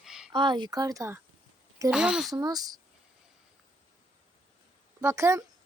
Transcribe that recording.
Aa, yukarıda. Görüyor musunuz? Bakın.